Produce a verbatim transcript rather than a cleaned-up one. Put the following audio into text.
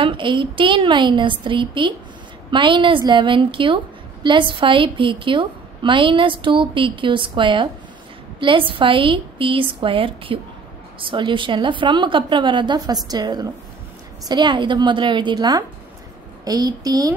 Eighteen minus three p minus eleven q plus five p q minus two p q square plus five p square q. சொல்யூஷனில் ஃப்ரம்முக்கு அப்புறம் வரதான் first எழுதணும், சரியா? இதை முதல்ல எழுதிடலாம். Eighteen.